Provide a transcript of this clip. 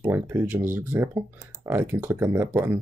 Blank page as an example. I can click on that button.